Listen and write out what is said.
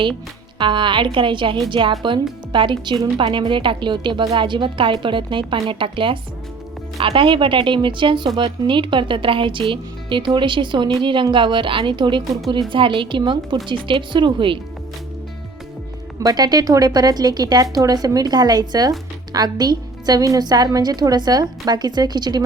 Add करायचे आहे, जे आपण बारीक चिरून पाण्यामध्ये टाकले होते. बघा, अजिबात काळे पडत नाहीत पाण्यात टाकल्यास. आता हे बटाटे मिरच्यांसोबत नीट परतत राहायचे. ते थोडेसे सोनेरी रंगावर आणि थोडे कुरकुरीत झाले की मग पुढची स्टेप सुरू होईल. बटाटे थोडे परतले की त्यात थोडंसं मीठ घालायचं, अगदी चवीनुसार, म्हणजे थोडंसं बाकीचं खिचडी.